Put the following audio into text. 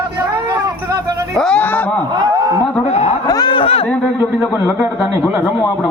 માં થોડેક હાથ ધ્યાન રાખજો, બીજા કોઈને લગાડતા નહીં, ભલે રમો આપણે.